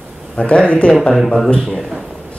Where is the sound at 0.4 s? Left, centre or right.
Left.